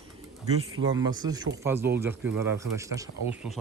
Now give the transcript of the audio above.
Göz sulanması çok fazla olacak diyorlar arkadaşlar. Ağustos.